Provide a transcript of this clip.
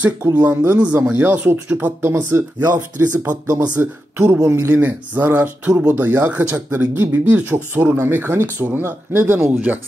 Yüksek kullandığınız zaman yağ soğutucu patlaması, yağ filtresi patlaması, turbo miline zarar, turboda yağ kaçakları gibi birçok soruna, mekanik soruna neden olacak.